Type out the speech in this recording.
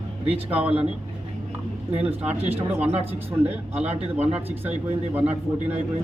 Reach కావాలని. నేను start చేసినప్పుడు 106 ఉండే, అలాంటిది 106 అయిపోయింది, 114 అయిపోయింది.